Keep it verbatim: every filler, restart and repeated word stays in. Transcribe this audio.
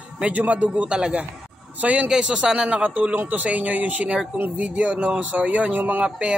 Medyo madugo talaga. So yun guys, so sana nakatulong to sa inyo yung shinare kong video, no. So yun, yung mga pera.